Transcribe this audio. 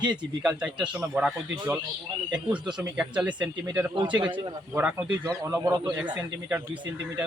দেখিয়েছি বিকাল 4টার সময় বরাক নদীর জল 21.41 সেন্টিমিটার পৌঁছে গেছে। বরাক নদীর জল অনবরত 1 সেন্টিমিটার 2 সেন্টিমিটার।